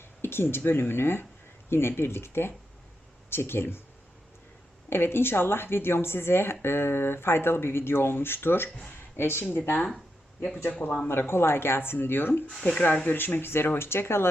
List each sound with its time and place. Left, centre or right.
0.2 s a sound: left
0.5 s speech: left
4.9 s speech: left
10.7 s speech: left
11.1 s speech: left